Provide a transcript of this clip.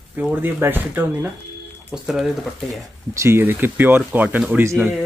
Pure दी bedsheet होंदी ना, उस तरह के दुपट्टे है जी। ये देखिए pure cotton original.